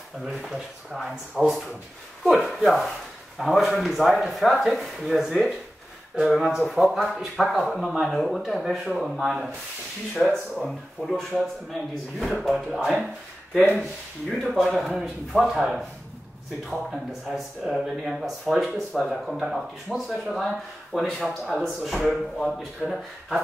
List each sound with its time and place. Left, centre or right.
0.3 s speech: centre